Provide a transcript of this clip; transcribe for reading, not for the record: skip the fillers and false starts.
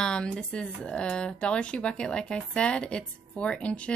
This is a Dollar Tree bucket, like I said. It's 4 inches.